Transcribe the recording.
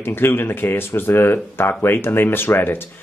Including the case, was that weight, and they misread it.